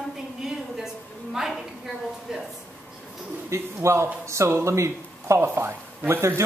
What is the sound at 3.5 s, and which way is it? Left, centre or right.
A man's voice, right.